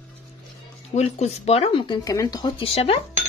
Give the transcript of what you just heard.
والكزبره، ممكن كمان تحطي شبت.